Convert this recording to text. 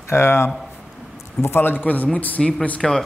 Vou falar de coisas muito simples, que